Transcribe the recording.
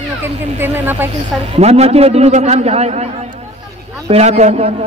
ᱱᱩᱠᱤᱱ ᱠᱤᱱ ᱛᱤᱱᱟᱹᱜ ᱱᱟᱯᱟᱭ ᱠᱤᱱ ᱥᱟᱹᱲᱤ᱾ ᱢᱟᱱ ᱢᱟᱹᱪᱤ ᱨᱮ ᱫᱩᱲᱩᱵ ᱟᱠᱟᱱ ᱡᱟᱦᱟᱸᱭ ᱯᱮᱲᱟ ᱠᱚ᱾